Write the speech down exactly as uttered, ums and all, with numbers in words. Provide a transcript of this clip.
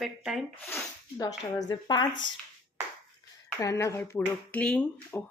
Time দশটা বাজতে পাঁচ, রান্নাঘর পুরো ক্লিন। ও।